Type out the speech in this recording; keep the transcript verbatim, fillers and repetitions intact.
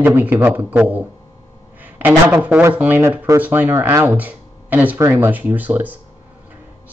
And then we give up a goal. And now the fourth line of the first line are out, and it's pretty much useless.